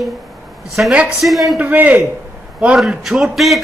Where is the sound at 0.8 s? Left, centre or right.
Right.